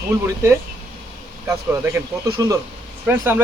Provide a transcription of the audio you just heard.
ফুল বডিতে কাজ করা, দেখেন কত সুন্দর। ফ্রেন্ডস, আমরা।